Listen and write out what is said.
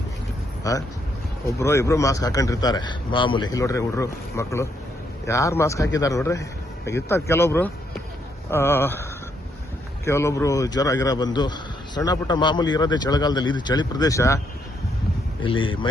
ಒಬ್ರು ಇಬ್ರು ಮಾಸ್ಕ್ ಹಾಕೊಂಡಿರ್ತಾರೆ ಮಾಮೂಲಿ. ಇಲ್ಲಿ ನೋಡ್ರಿ, ಹುಡ್ರು ಮಕ್ಕಳು ಯಾರು ಮಾಸ್ಕ್ ಹಾಕಿದ್ದಾರೆ ನೋಡ್ರಿ. ಇರ್ತಾರೆ ಕೆಲವೊಬ್ರು. ಕೆಲವೊಬ್ರು ಜ್ವರ ಗಿರ ಬಂದು ಸಣ್ಣ ಪುಟ್ಟ ಮಾಮೂಲಿ ಇರೋದೇ ಚಳಿಗಾಲದಲ್ಲಿ. ಇದು ಚಳಿ ಪ್ರದೇಶ ಇಲ್ಲಿ.